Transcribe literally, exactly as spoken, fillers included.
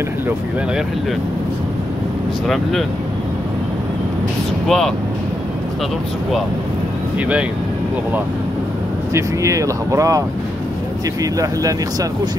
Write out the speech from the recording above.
حلو في باين غير حلون زرا ملون الزكوا اختاروا الزكوا يبين البلان تيفي الهبره تيفي لا حلاني خسان كلشي.